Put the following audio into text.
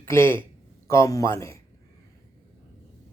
Clay কম মানে।